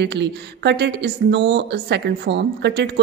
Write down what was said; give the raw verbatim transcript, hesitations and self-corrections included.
Cutted is no second form. Cutted.